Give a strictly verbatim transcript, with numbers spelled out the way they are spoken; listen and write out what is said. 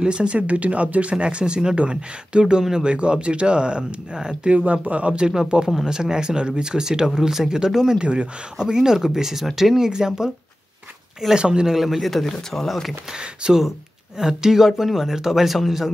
Relationship between objects and actions in a domain. त्यो डोमेनमा भएको object र त्योमा अब्जेक्टमा perform हुन सक्ने एक्सनहरू बिचको set of rules चाहिँ के हो त? डोमेन थ्योरी हो। अब यिनीहरूको बेसिसमा ट्रेनिङ इक्जाम्पल, यसलाई सम्झिनको लागि मैले यतातिर छ होला। ओके, सो टिगट पनि भनेर तपाईँले सम्झिन सक्नु।